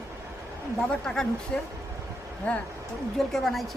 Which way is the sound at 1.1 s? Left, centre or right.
Centre.